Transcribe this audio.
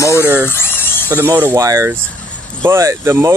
Motor wires, but the motor